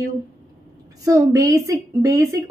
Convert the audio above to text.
So basic.